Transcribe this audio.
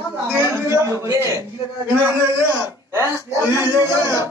কে? হ্যাঁ?